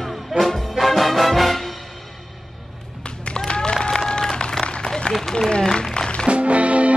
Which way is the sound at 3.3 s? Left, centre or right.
Left.